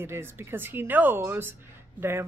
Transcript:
It is because he knows